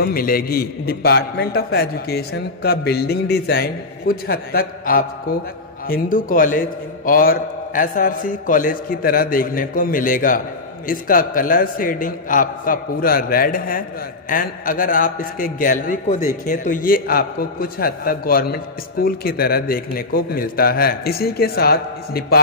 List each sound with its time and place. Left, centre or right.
0.0 s a man's voice: left